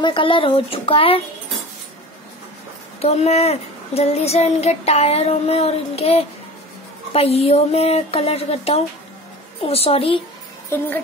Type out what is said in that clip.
में कलर हो चुका है, तो मैं जल्दी से इनके टायरों में और इनके पहियों में कलर करता हूँ। सॉरी, इनके।